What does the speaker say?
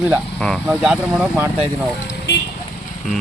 ಇಲ್ಲ. ನಾವು ಜಾತ್ರೆ ಮಾಡೋಕೆ ಮಾಡ್ತಾ ಇದೀವಿ ನಾವು.